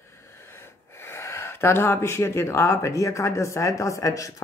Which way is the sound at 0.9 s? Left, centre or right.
Left.